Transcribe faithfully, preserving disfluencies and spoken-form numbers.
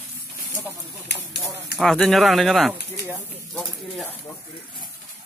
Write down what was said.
Ah, dia nyerang, dia nyerang. Kiri ya, gua ke kiri ya, gua ke kiri.